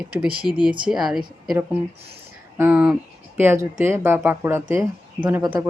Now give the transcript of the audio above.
একটু বেশি দিয়েছি। আর এরকম পেঁয়াজুতে বা পাকোড়াতে ধনেপাতা।